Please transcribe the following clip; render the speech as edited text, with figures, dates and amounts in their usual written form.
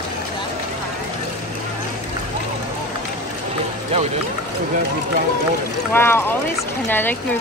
Yeah, we did. Wow, all these kinetic